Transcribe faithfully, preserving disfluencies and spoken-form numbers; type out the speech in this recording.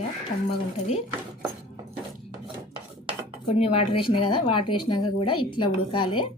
కమ్మగా ఉంటుంది. కొన్ని వాటర్ వేసినా కదా, వాటర్ వేసినాక కూడా ఇట్లా ఉడకాలి.